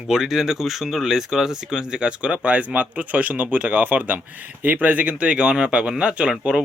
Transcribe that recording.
Body ডিজাইনটা খুবই সুন্দর, লেস করা আছে, সিকোয়েন্স দিয়ে কাজ করা। প্রাইস মাত্র 690 টাকা, অফার দাম। এই প্রাইসে কিন্তু এই গাউন পাবেন না। চলেন।